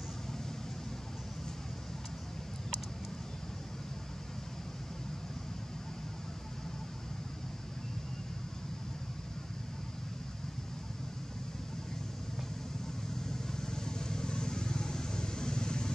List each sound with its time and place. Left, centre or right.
13.3 s vehicle: centre